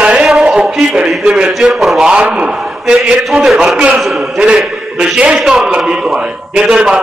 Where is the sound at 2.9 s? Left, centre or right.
Centre.